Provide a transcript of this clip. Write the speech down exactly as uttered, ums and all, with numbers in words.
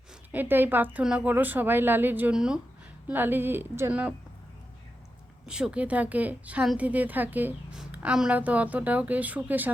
এটাই প্রার্থনা করো সবাই লালির জন্য, লালি যেন সুখে থাকে, শান্তিতে থাকে। আমরা তো অতটা ওকে সুখে।